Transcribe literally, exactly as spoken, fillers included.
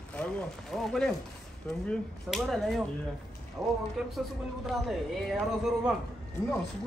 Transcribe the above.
Água. Ô, Golem. Tranquilo? Agora não, eu. Yeah. Ô, eu quero que você segure o trás aí. É arroz urbano. Não, segura.